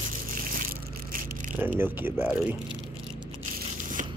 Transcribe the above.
And a Nokia battery.